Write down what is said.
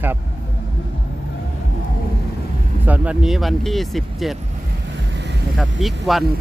ครับ ส่วนวันนี้วันที่ 17 นะครับบิ๊กวัน